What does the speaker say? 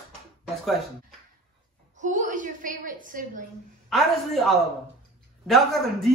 Next question. Who is your favorite sibling? Honestly, all of them. They all got their